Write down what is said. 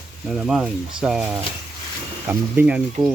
Na naman sa kambingan ko.